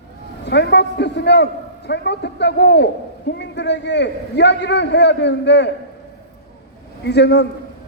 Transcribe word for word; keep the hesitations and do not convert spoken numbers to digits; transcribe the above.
잘못했으면 잘못했다고 국민들에게 이야기를 해야 되는데 이제는.